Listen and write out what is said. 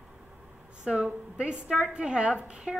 So they start to have